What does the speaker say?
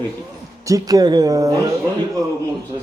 Тільки Вони можуть.